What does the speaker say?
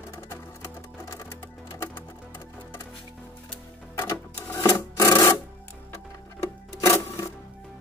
(no speech)